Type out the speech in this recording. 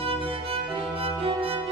(no speech)